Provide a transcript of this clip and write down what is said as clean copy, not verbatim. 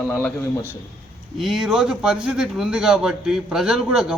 వాళ్ళకి విమర్శలు. ఈరోజు పరిస్థితి ఇట్లుంది కాబట్టి ప్రజలు కూడా.